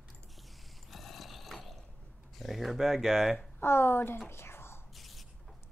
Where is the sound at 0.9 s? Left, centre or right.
Centre.